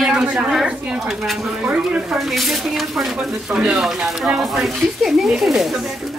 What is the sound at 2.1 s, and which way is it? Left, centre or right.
Speech, centre.